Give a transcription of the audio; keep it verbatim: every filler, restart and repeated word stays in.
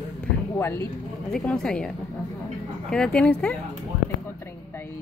Gualí. Así como se oye, ¿verdad? ¿Qué edad tiene usted? Tengo treinta y